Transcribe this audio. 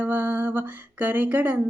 வா வா கரை கடந்த.